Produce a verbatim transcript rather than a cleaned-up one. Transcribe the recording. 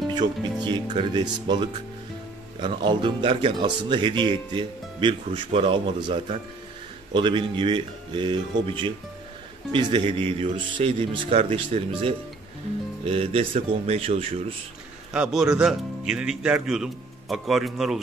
Birçok bitki, karides, balık. Yani aldığım derken aslında hediye etti. Bir kuruş para almadı zaten. O da benim gibi e, hobici. Biz de hediye ediyoruz. Sevdiğimiz kardeşlerimize e, destek olmaya çalışıyoruz. Ha bu arada yenilikler diyordum. Akvaryumlar olacak.